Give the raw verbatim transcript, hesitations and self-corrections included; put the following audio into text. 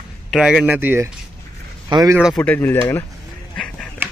Try करना तो ये, हमें भी थोड़ा फुटेज मिल जाएगा ना।